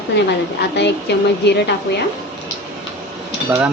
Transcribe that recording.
नाही भाजायचे. आता एक चम्मच जिरं टाकूया. बघा.